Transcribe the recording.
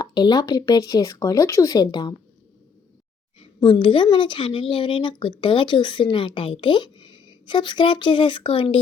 ఎలా ప్రిపేర్ చేసుకోవాలో చూసేద్దాం. ముందుగా మన ఛానల్ ఎవరైనా కొత్తగా చూస్తున్నట్టయితే సబ్స్క్రైబ్ చేసేసుకోండి.